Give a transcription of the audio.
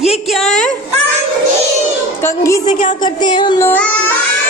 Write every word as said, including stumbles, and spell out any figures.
ये क्या है? कंघी। कंघी से क्या करते हैं हम लोग?